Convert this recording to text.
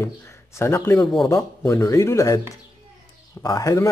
سنقلب البوردة ونعيد العد. لاحظ.